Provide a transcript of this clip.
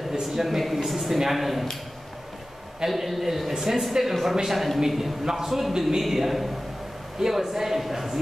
Decision making system يعني ال sensitive information and media. المقصود بالميديا هي وسائل تخزين.